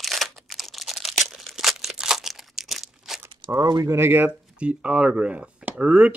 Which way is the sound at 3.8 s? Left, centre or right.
Right.